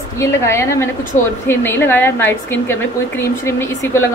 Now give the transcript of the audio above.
ये लगाया ना मैंने, कुछ और फिर नहीं लगाया। Night skin care में कोई क्रीम श्रीम नहीं, इसी को लगा।